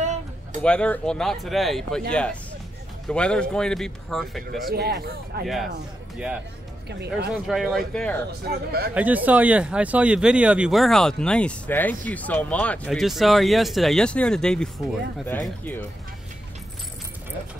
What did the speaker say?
The weather, well, not today, but No. Yes. The weather is going to be perfect this week. Yes, I know. Yes. It's gonna be awesome. There's Andrea right there. I just saw you. I saw your video of your warehouse. Nice. Thank you so much. I just saw her yesterday. Yesterday or the day before. Yeah. Thank you.